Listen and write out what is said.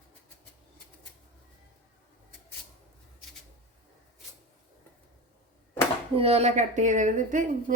ഇതുപോലെ കട്ട് ചെയ്തെടുത്തിട്ട്.